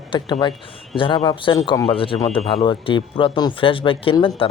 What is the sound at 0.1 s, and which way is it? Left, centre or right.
A man's voice, left.